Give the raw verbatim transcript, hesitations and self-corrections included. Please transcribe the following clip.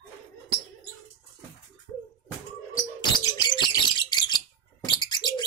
(no speech)